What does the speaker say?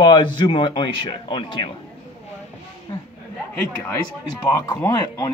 Zoom on your shirt, on the camera. Hey guys, it's Bob Quine on.